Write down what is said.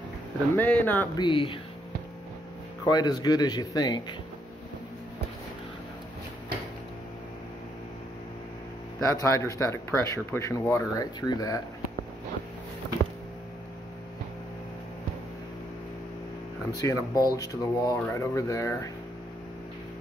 But it may not be quite as good as you think. That's hydrostatic pressure pushing water right through that. I'm seeing a bulge to the wall right over there.